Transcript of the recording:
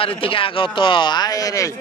বাড়ি থেকে আগত। আয় রে।